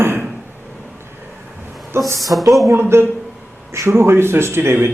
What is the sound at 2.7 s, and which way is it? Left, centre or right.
A man's voice, right.